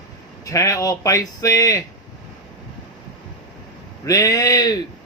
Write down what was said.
แชร์ออกไปเซ เร็ว